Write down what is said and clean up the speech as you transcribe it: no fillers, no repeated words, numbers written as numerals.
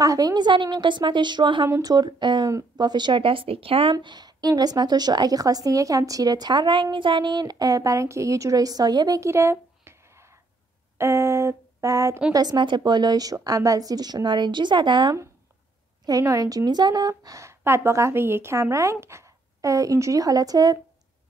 قهوه‌ای می‌زنیم این قسمتش رو، همونطور با فشار دست کم. این قسمتش رو اگه خواستین یکم تیره تر رنگ می‌زنین برای اینکه یه جورایی سایه بگیره. بعد اون قسمت بالایش رو اول زیرش رو نارنجی زدم، یعنی نارنجی می‌زنم، بعد با قهوه‌ای کم رنگ اینجوری حالت.